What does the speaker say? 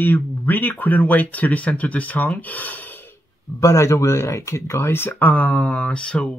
Really couldn't wait to listen to the song, but I don't really like it, guys. So.